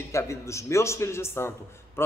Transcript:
A vida dos meus filhos de santo.